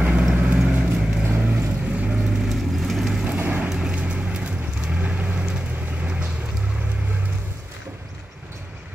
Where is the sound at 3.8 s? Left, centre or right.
Centre.